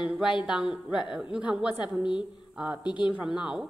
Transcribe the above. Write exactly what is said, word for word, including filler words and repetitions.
Write down, you can WhatsApp me, uh, begin from now.